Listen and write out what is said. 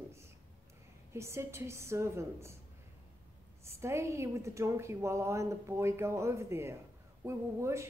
He said to his servants, "Stay here with the donkey while I and the boy go over there. We will worship.